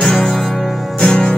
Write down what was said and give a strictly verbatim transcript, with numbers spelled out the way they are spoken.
(no speech)